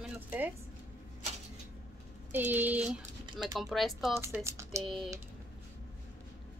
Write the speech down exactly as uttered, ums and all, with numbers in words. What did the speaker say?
Ustedes. Y me compró estos, este.